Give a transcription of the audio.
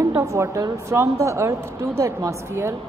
Of water from the earth to the atmosphere.